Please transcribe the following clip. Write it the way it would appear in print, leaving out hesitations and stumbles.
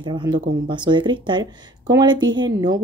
Trabajando con un vaso de cristal. Como les dije, no